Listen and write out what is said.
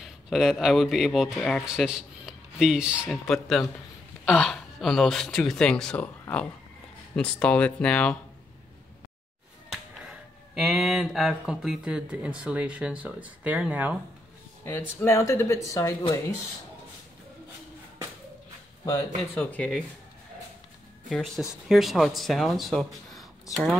so that I would be able to access these and put them on those two things. So I'll install it now. And I've completed the installation, so it's there now. It's mounted a bit sideways, but it's okay. Here's how it sounds. So let's turn on.